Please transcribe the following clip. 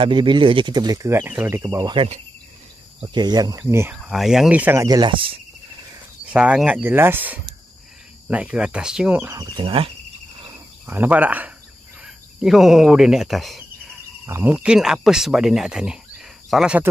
Bila-bila je kita boleh kerat kalau dia ke bawah kan. Okey, yang ni. Yang ni sangat jelas. Sangat jelas naik ke atas. Tengok, aku tengok eh. Nampak tak? Yo, dia naik atas. Mungkin apa sebab dia naik atas ni? Salah satu.